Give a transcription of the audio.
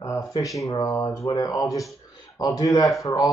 fishing rods, whatever. I'll do that for all.